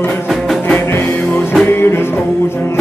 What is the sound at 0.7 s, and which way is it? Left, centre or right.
Music, left.